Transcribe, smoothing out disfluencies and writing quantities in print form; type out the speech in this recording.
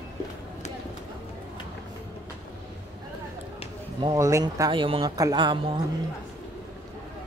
Malling tayo mga kalamon.